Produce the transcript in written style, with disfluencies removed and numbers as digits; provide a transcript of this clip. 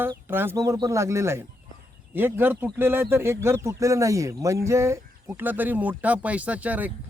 Transformer पण लागलेला आहे. एक घर तुटलेलं आहे तर एक घर तुटलेलं नाही आहे, म्हणजे कुठला तरी मोठा पैशाच्या.